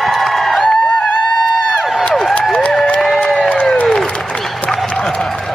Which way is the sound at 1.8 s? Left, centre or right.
Centre.